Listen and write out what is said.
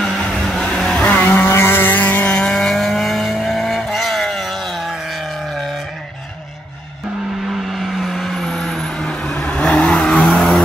(no speech)